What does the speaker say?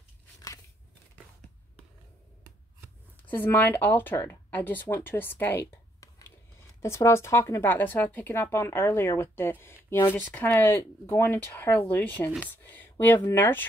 This is mind altered. I just want to escape. That's what I was talking about. That's what I was picking up on earlier with the, you know, just kind of going into her illusions. We have nurture.